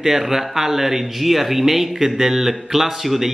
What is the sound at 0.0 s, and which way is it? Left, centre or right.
Speech, centre.